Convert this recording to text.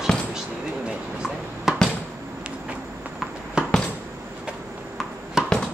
キックしているイメージですね。